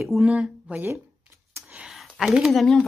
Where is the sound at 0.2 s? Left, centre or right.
Centre.